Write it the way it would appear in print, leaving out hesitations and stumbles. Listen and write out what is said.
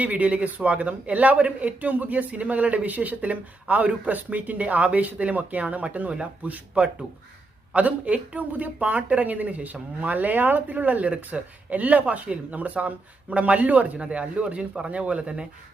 ഈ വീഡിയോയിലേക്ക് സ്വാഗതം. എല്ലാവരും ഏറ്റവും പുതിയ സിനിമകളുടെ വിശേഷത്തിലും ആ ഒരു പ്രസ് മീറ്റിന്റെ ആവേശത്തിലുമൊക്കെയാണ്. മറ്റൊന്നുമല്ല, പുഷ്പ 2. അതും ഏറ്റവും പുതിയ പാട്ടിറങ്ങിയതിന് ശേഷം മലയാളത്തിലുള്ള ലിറിക്സ് എല്ലാ ഭാഷയിലും നമ്മുടെ മല്ലു അർജുൻ, അതെ അല്ലു അർജുൻ പറഞ്ഞ പോലെ തന്നെ.